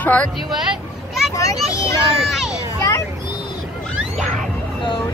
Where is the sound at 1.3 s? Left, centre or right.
Left.